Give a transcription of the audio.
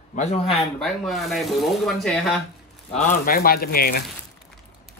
Mã số 2 mình bán đây 14 cái bánh xe ha. Đó, mình bán 300.000 nè.